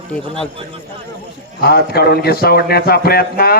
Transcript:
Table. हात काढून घिस्सा ओढण्याचा प्रयत्न.